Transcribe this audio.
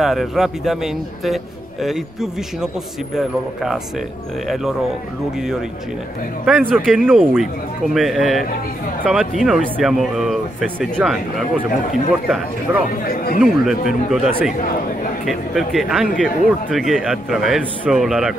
Rapidamente il più vicino possibile alle loro case, ai loro luoghi di origine. Penso che noi, come stamattina noi stiamo festeggiando una cosa molto importante, però nulla è venuto da sé, perché anche oltre che attraverso la raccolta